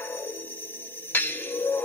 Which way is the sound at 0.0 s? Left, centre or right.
Left.